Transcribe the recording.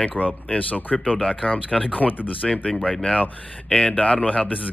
Bankrupt. And so Crypto.com is kind of going through the same thing right now. And I don't know how this is